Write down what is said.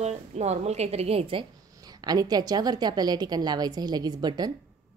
Normal काहीतरी घ्यायचं आहे आणि त्याच्यावरती आपल्याला या ठिकाणी लावायचं आहे लगेच बटन.